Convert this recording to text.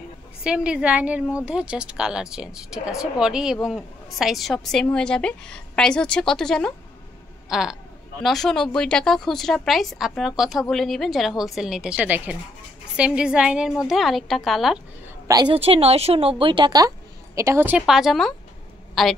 Same ডিজাইনের মধ্যে just colour change, ঠিক আছে? বডি এবং সাইজ সব সেম হয়ে যাবে। প্রাইস হচ্ছে কত জানো? 990 টাকা খুচরা প্রাইস। আপনারা কথা বলে নেবেন যারা হোলসেল নিতে চান। দেখেন সেম ডিজাইনের মধ্যে আরেকটা কালার, প্রাইস হচ্ছে 990 টাকা। এটা হচ্ছে পাজামা আর।